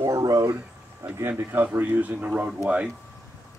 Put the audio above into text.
Road, again because we're using the roadway.